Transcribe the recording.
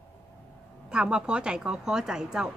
ถามว่าพอใจ๋ก่อ พอใจ๋เจ้า